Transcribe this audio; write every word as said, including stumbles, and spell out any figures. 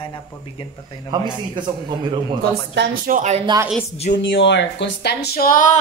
Sana po bigyan pa tayo ng Kami sige ka sa akong kamera mo. Constancio Arnaiz Junior Constancio!